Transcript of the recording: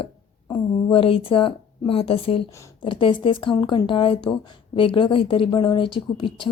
वरईचा भात असेल तर तेच तेच खाऊन कंटाळा येतो. वेगळं काहीतरी बनवण्याची खूप इच्छा.